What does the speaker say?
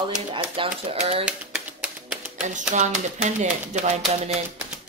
As down to earth and strong, independent, Divine Feminine.